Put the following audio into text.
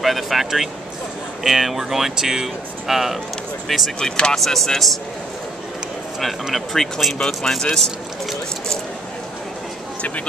By the factory, and we're going to basically process this. I'm going to pre-clean both lenses. Typically